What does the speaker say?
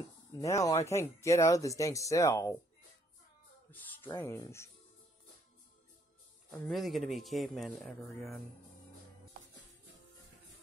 Now I can't get out of this dang cell. It's strange. I'm really gonna be a caveman ever again.